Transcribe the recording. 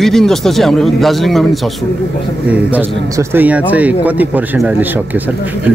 2 दिन जस्तो चाहिँ हाम्रो दार्जिलिङमा पनि छ सुट। ए, दार्जिलिङ। जस्तो यहाँ चाहिँ कति पर्सेन्ट अहिले सक्यो सर?